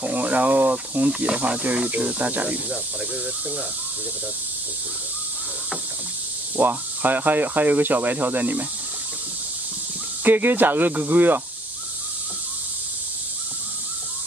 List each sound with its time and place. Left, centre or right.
0.1 s speech: right
1.6 s speech: right
6.5 s speech: right
10.2 s speech: right